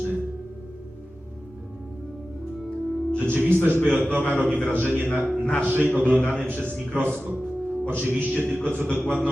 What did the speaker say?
Rzeczywistość PJ-owa robi wrażenie na naszej oglądanej przez mikroskop. Oczywiście tylko co dokładną.